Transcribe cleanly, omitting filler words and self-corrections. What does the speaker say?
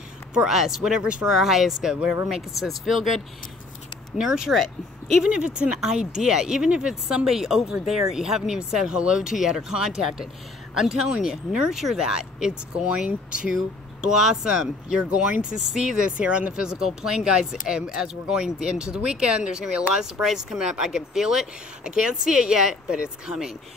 For us, whatever's for our highest good, whatever makes us feel good, nurture it. Even if it's an idea, even if it's somebody over there you haven't even said hello to yet or contacted. I'm telling you, nurture that. It's going to blossom. You're going to see this here on the physical plane, guys. And as we're going into the weekend, there's going to be a lot of surprises coming up. I can feel it. I can't see it yet, but it's coming.